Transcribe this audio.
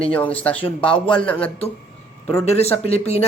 Ninyo ang istasyon, bawal na ngadto. Pero diri sa Pilipinas.